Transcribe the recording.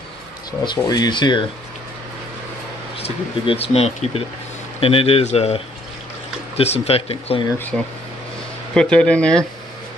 So that's what we use here, just to get the good smell, keep it. And it is a disinfectant cleaner, so put that in there.